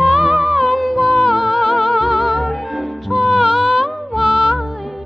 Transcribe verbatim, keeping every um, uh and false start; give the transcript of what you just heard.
望窗外。